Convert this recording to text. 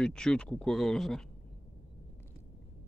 Чуть-чуть кукурузы.